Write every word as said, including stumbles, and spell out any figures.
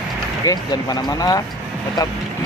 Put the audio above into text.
Oke, jangan kemana-mana, tetap.